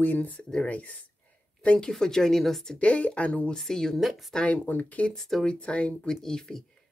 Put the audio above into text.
Wins the race. Thank you for joining us today, and we'll see you next time on Kids Story Time with Ify.